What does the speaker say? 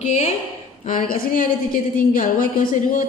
Okey. Ha, dekat sini ada teacher tertinggal. Y kuasa 2.